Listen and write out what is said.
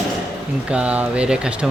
ఇంకా వేరే కస్టమర్.